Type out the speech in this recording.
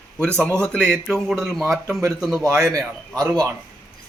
ഒരു സമൂഹത്തിലെ ഏറ്റവും കൂടുതൽ മാറ്റം വരുത്തുന്ന വായനയാണ്, അറിവാണ്.